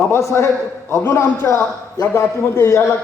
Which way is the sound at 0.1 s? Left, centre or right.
Left.